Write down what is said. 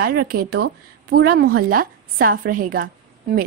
रखें तो पूरा मोहल्ला साफ रहेगा।